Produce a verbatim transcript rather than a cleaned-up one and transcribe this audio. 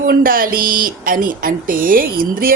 ఉండాలి అని అంటే ఇంద్రియ.